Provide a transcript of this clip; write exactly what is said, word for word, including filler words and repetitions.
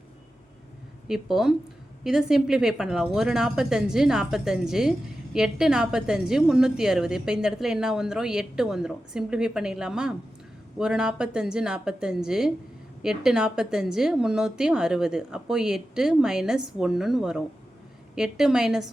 இப்போது இதை சிம்ப்ளிஃபை பண்ணலாம். ஒரு நாற்பத்தஞ்சு நாற்பத்தஞ்சு, எட்டு நாற்பத்தஞ்சு முந்நூற்றி அறுபது. இப்போ இந்த இடத்துல என்ன வந்துடும்? எட்டு வந்துடும். சிம்ப்ளிஃபை பண்ணிடலாமா? ஒரு நாற்பத்தஞ்சு நாற்பத்தஞ்சு, எட்டு நாற்பத்தஞ்சு முந்நூற்றி அறுபது. அப்போது எட்டு மைனஸ் ஒன்றுன்னு வரும். எட்டு மைனஸ்.